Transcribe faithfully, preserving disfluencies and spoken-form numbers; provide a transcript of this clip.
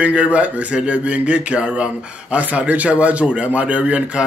Bingy right, me say the bingy can't wrong. I saw the tribe of Judah, man, the rain.